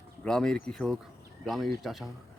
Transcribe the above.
গ্রামের কৃষক, গ্রামের চাষা।